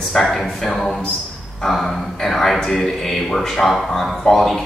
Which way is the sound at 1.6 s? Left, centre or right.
Centre.